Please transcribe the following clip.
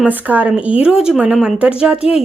నమస్కారం. ఈరోజు మనం అంతర్జాతీయ